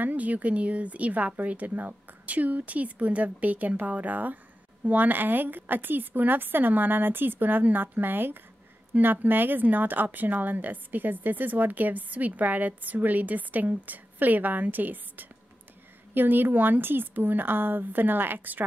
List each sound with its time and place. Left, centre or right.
0.0 s speech: right